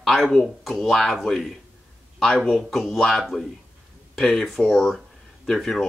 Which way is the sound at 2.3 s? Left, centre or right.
Centre.